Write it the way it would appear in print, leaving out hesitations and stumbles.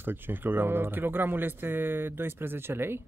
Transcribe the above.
5 kg de mare? Kilogramul este 12 lei.